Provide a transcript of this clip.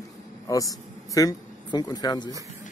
Aus Film, Funk und Fernsehen.